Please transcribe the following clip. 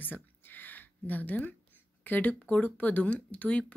அதாவது கொடுப்பதும்.